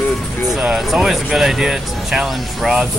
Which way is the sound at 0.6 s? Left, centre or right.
Centre.